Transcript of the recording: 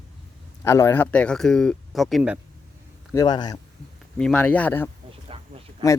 อร่อยนะครับ แต่ก็คือเขากินแบบ เรียกว่าอะไรครับ มีมารยาทนะครับ ไม่